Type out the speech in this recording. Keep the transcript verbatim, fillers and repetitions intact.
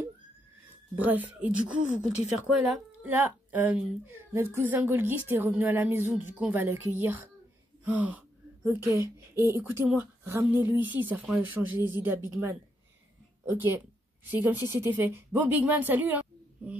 Bref, et du coup, vous comptez faire quoi là? Là, euh, notre cousin Golgist est revenu à la maison, du coup, on va l'accueillir. Oh, ok. Et écoutez-moi, ramenez-le ici, ça fera changer les idées à Big Man. Ok, c'est comme si c'était fait. Bon, Big Man, salut, hein.